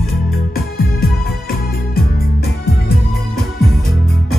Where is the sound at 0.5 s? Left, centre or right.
Left.